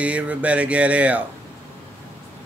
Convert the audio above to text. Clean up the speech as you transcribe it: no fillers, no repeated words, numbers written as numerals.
Everybody get out.